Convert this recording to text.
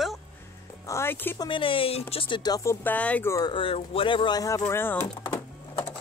Well, I keep them in just a duffel bag or whatever I have around.